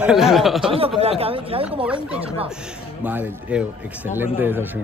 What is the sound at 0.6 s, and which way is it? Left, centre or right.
Speech, centre.